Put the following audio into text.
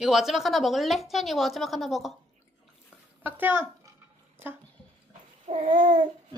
이거 마지막 하나 먹을래? 채원이 이거 마지막 하나 먹어. 박채원. 자.